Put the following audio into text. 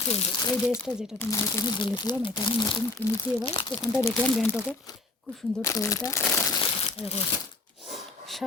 এই ড্রেসটা যেটা তোমাদেরকে আমি বলেছিলাম, এটা আমি নতুন কিনেছি এবার। ওখানটা দেখলাম গ্যাংটকে খুব সুন্দর। তো এটা এরকম।